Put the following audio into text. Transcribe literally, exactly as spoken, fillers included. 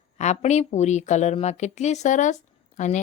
આપણી પૂરી કલરમાં કેટલી સરસ અને.